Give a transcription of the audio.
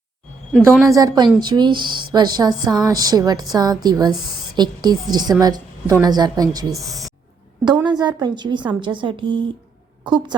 2025 वर्षाचा शेवटचा दिवस, 31 डिसेंबर 2025. 2025 आमच्यासाठी खूप.